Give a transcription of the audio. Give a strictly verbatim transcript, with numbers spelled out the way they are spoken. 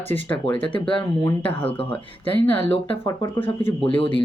চেষ্টা করে, যাতে তার মনটা হালকা হয়। জানি না, লোকটা ফটফট করে সব কিছু বলেও দিল।